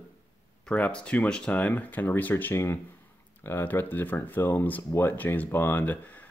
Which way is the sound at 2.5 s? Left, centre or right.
Left.